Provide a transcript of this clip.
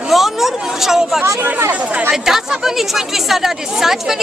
მონურ მუშაობაში. აი დასაბანი ჩვენთვის არ არის საჭმელი.